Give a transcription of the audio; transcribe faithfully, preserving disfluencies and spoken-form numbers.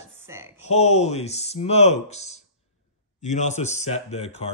Sick. Holy smokes. You can also set the card.